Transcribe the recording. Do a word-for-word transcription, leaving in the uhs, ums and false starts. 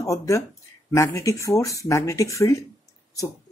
Of the magnetic force, magnetic field. So